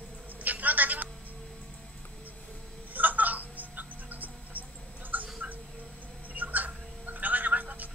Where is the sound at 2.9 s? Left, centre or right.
Right.